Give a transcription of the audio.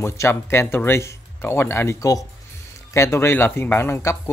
100 Century cấu hình Anico. Century là phiên bản nâng cấp của